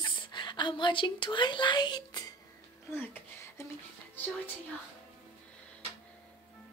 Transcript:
I'm watching Twilight. Look, let me show it to y'all.